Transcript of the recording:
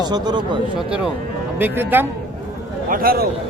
17 কয়। 17। বিক্রির দাম? 18।